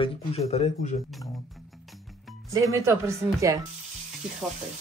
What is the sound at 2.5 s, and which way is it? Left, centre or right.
Speech, centre.